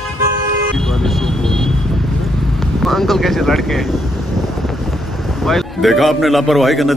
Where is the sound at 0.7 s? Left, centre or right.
Centre.